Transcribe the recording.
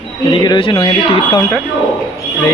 এদিকে রয়েছে Naihati ticket counter.